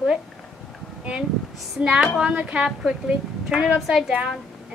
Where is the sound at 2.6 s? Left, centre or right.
Centre.